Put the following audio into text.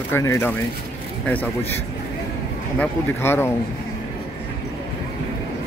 Canada में ऐसा कुछ। मैं आपको दिखा रहा हूँ।